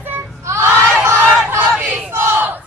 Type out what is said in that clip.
I Heart Puppies.